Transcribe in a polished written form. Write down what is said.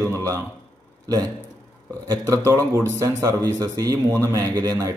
എന്നുള്ളതാണ്, അല്ലേ? എത്രത്തോളം goods and services ഈ മൂന്ന് മേഖലയിൽ നിന്നായിട്ട്.